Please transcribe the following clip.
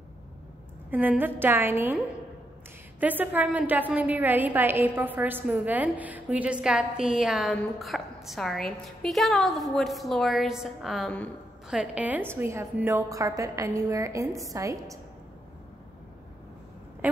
And then the dining. This apartment will definitely be ready by April 1st move-in. We just got the, we got all the wood floors put in, so we have no carpet anywhere in sight. And